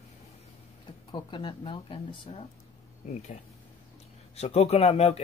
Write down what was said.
The coconut milk and the syrup. Okay. So coconut milk.